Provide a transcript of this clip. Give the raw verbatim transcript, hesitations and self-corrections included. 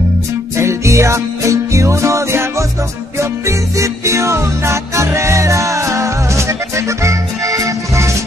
El día veintiuno de agosto dio principio una carrera.